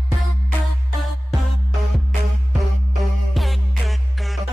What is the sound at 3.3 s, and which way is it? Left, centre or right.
Music, centre.